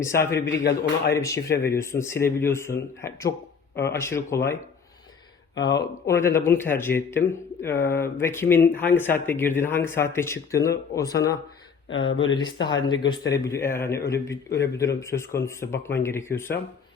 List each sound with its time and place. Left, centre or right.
0.0 s speech: centre
0.6 s a man's voice: left
1.1 s speech: centre
6.1 s speech: centre